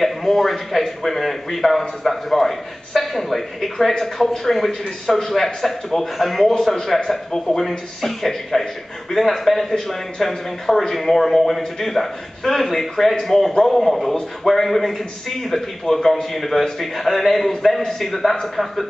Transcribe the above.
Get more educated women and it rebalances that divide. Secondly, it creates a culture in which it is socially acceptable and more socially acceptable for women to seek education. We think that's beneficial in terms of encouraging more and more women to do that. Thirdly, it creates more role models wherein women can see that people have gone to university and enables them to see that that's a path that